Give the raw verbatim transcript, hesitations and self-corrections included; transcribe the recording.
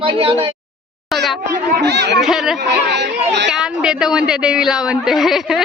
बघा, तर कान देतो म्हणते देवीला म्हणते.